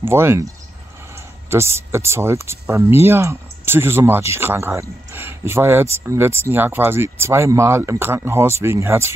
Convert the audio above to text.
Wollen. Das erzeugt bei mir psychosomatische Krankheiten. Ich war jetzt im letzten Jahr quasi zweimal im Krankenhaus wegen Herzflimmern.